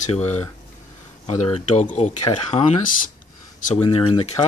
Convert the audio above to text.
To either a dog or cat harness, so when they're in the car.